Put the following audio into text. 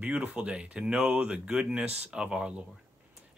Beautiful day to know the goodness of our Lord.